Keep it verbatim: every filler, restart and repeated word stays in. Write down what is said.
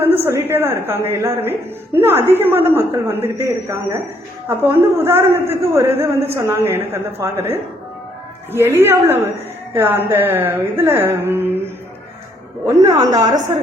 வந்து சொல்லிட்டே தான் இருக்காங்க எல்லாருமே. இன்னும் அதிகமான மக்கள் வந்துகிட்டே இருக்காங்க. அப்போ வந்து உதாரணத்துக்கு ஒரு இது வந்து சொன்னாங்க எனக்கு அந்த ஃபாதரு, எலியாவில் அந்த இதுல ஒன்று அந்த அரசர்.